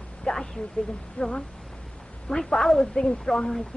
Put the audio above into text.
Gosh, you're big and strong. My father was big and strong like